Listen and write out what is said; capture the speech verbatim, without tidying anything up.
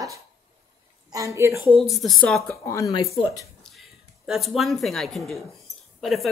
And it holds the sock on my foot. That's one thing I can do. But if I